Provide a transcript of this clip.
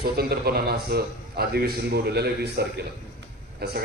स्वतंत्रपणानं असं अधिवेशन बोलवलेलं आहे 20 तारखेला. या सगळ्या.